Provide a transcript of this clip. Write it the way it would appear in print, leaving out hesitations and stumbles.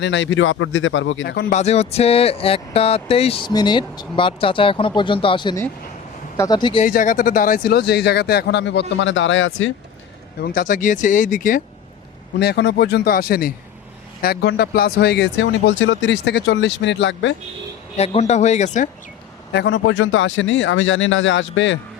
না এই video upload দিতে পারবো কিনা। এখন বাজে হচ্ছে 1টা 23 মিনিট, বাট চাচা এখনো পর্যন্ত আসেনি। চাচা ঠিক এই জায়গাতে দাঁড়াইছিল, যেই জায়গাতে এখন আমি বর্তমানে দাঁড়ায় আছি, এবং চাচা গিয়েছে এই দিকে, উনি এখনও পর্যন্ত আসেনি। 1 ঘন্টা প্লাস হয়ে গেছে। উনি বলছিল 30 থেকে 40 মিনিট লাগবে, 1 ঘন্টা হয়ে গেছে, এখনও পর্যন্ত আসেনি। আমি জানি না যে আসবে।